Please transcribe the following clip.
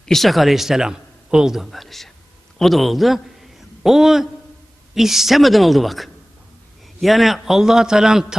İshak Aleyhisselam oldu böylece. O da oldu. O istemeden oldu bak. Yani Allah Teala'nın.